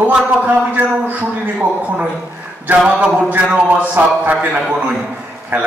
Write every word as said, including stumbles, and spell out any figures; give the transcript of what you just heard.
তোমার কথা আমি যেন শুনিনি কখনোই, জামা কাপড় যেন আমার সাফ থাকে না কোনোই। খেলা।